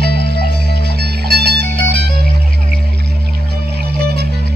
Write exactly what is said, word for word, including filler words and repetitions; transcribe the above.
(no speech)